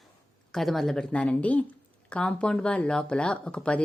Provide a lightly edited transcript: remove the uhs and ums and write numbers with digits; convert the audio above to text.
కథ మొదలు పెడుతున్నానండి. కాంపౌండ్ వాల్ లోపల ఒక 10